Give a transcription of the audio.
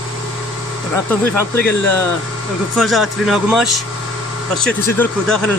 طبعا التنظيف عن طريق القفازات لأنها قماش، رشيت سيدلكو داخل.